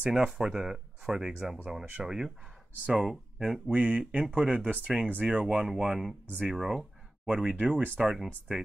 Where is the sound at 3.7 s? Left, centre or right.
Right.